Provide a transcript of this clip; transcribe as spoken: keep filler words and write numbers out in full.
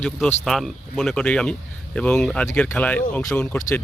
উপযুক্ত স্থান মনে করি আমি। এবং আজকের খেলায় অংশগ্রহণ করছে।